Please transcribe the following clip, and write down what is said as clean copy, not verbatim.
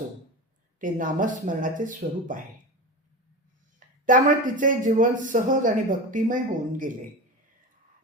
ते नामस्मरणाचे स्वरूप आहे. त्यामुळे तिचे जीवन सहज आणि भक्तिमय होऊन गेले.